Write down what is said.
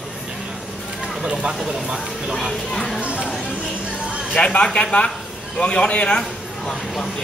ระเบิดลงบัสระเบิดลงบัสระเบิดลงบัส แก๊สบัสแก๊สบัสระวังย้อนเอนะ วาง